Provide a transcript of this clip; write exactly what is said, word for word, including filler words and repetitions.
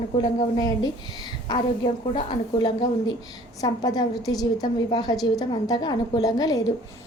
అనుకూలంగా ఉన్నాయండి. ఆరోగ్యం కూడా అనుకూలంగా ఉంది. సంపద, వృత్తి జీవితం, వివాహ జీవితం అంతగా అనుకూలంగా లేదు.